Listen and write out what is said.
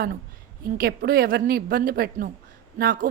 ఇంకెప్పుడూ ఎవరినీ ఇబ్బంది పెట్టను. నాకు.